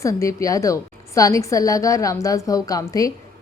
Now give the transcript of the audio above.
संदीप यादव, स्थानिक सल्लागार रामदास भाऊ कामथे.